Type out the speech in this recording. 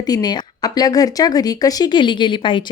पद्धतीने आपल्या घरच्या घरी कशी केली गेली पाहिजे.